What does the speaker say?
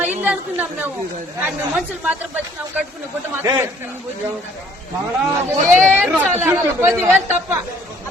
ఇల్లు అనుకున్నాం మేము, కానీ మేము మనుషులు మాత్రం బతికినాం, కట్టుకున్న గుడ్డ మాత్రం బతికినాం. ఏం చాలా 10,000 తప్ప.